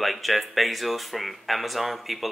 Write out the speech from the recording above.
Like Jeff Bezos from Amazon, people